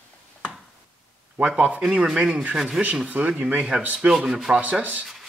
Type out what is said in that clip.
Wipe off any remaining transmission fluid you may have spilled in the process.